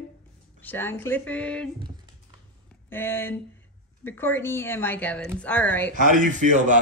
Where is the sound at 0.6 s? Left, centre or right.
Centre.